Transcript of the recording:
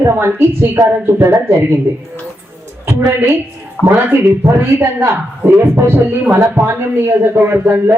కార్యక్రమానికి శ్రీకారం చుట్టడం జరిగింది. చూడండి, మనకి విపరీతంగా ఎస్పెషల్లీ మన పాణ్యం నియోజకవర్గంలో.